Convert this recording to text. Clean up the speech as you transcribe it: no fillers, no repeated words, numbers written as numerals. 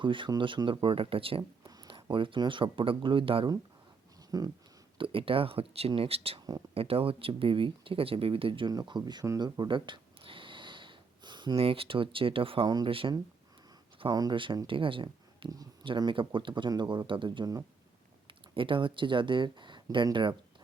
খুবই সুন্দর সুন্দর প্রোডাক্ট আছে ওরিফ্লেমের, সব প্রোডাক্টগুলোই দারুণ। তো এটা হচ্ছে নেক্সট, এটাও হচ্ছে বেবি, ঠিক আছে, বেবিদের জন্য খুবই সুন্দর প্রোডাক্ট। নেক্সট হচ্ছে এটা ফাউন্ডেশন, ঠিক আছে, যারা মেকআপ করতে পছন্দ করো তাদের জন্য। এটা হচ্ছে যাদের ড্যান্ড্রাফ।